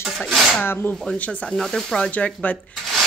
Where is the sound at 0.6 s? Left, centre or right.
Left.